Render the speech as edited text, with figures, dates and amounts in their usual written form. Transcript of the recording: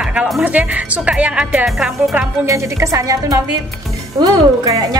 Kalau maksudnya suka yang ada kerampul-kerampulnya, jadi kesannya tuh nanti kayaknya.